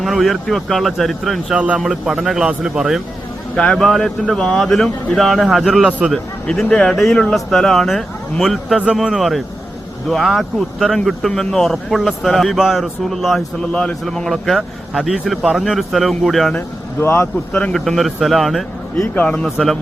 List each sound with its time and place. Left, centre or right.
0.0 s speech: centre
1.5 s speech: centre
1.8 s speech: centre
3.5 s speech: centre
6.5 s speech: centre
16.6 s speech: left
17.5 s speech: centre
17.7 s speech: centre
19.1 s speech: centre
19.5 s speech: centre